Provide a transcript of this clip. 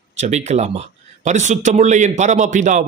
ஜெபிக்கலாமா? பரிசுத்தமுள்ள என் பரமபிதா.